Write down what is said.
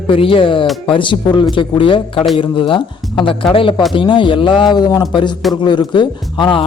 பெரிய பரிசு பொருள் விற்கக்கூடிய கடை இருந்தது தான். அந்த கடையில் பார்த்தீங்கன்னா எல்லா விதமான பரிசு பொருட்களும் இருக்குது. ஆனால்